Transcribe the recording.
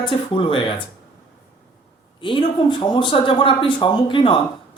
ফুল হয়ে গেছে। এইরকম সমস্যার যখন আপনি সম্মুখীন হন,